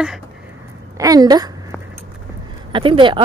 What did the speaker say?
And I think they